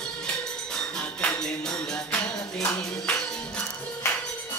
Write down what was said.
ना कर ले मुलाकातें।